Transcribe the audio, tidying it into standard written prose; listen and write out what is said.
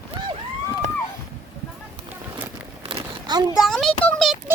Ang dami kong bitbit.